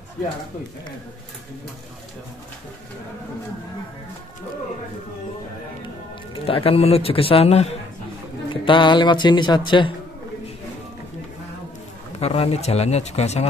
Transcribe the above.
Kita akan menuju ke sana. Kita lewat sini saja, karena ini jalannya juga sangat.